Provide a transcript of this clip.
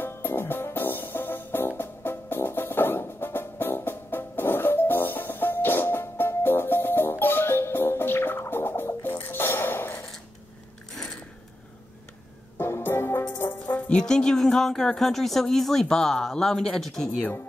You think you can conquer a country so easily? Bah, allow me to educate you.